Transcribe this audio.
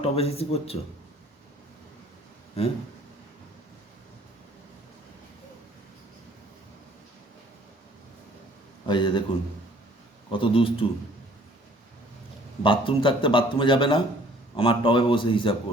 টবে হিসি করছো? হ্যাঁ, ওই যে দেখুন কত দুষ্টু। বাথরুম থাকতে বাথরুমে যাবে না, আমার টবে বসে হিসাব।